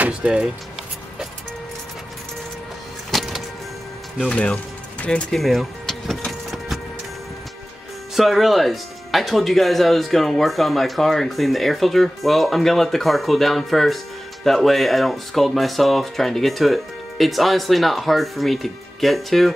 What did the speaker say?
Tuesday. No mail. Empty mail. So I realized, I told you guys I was gonna work on my car and clean the air filter. Well, I'm gonna let the car cool down first. That way I don't scald myself trying to get to it. It's honestly not hard for me to get to.